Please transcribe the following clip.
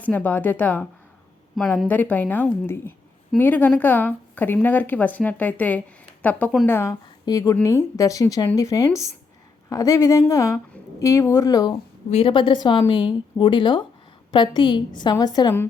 బాధ్యత మనందరిపైన ఉంది. మీరు కనుక కరీంనగర్కి వచ్చినట్టయితే తప్పకుండా ఈ గుడిని దర్శించండి ఫ్రెండ్స్. అదేవిధంగా ఈ ఊరిలో వీరభద్రస్వామి గుడిలో ప్రతి సంవత్సరం.